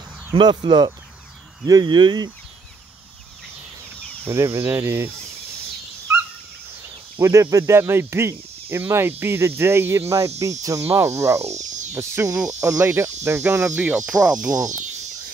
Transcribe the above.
Muffler. Yeah, yeah. Whatever that is. Whatever that may be. It might be today, it might be tomorrow. But sooner or later, there's gonna be a problem.